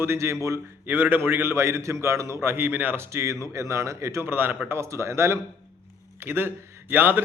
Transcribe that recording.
ചോദ്യം ചെയ്യുമ്പോൾ ഇവരുടെ മൊഴികളിൽ വൈരുദ്ധ്യം കാണുന്നു, റഹീമിനെ അറസ്റ്റ് ചെയ്യുന്നു എന്നാണ് ഏറ്റവും പ്രധാനപ്പെട്ട വസ്തുത. എന്തായാലും ഇത് യാദൃ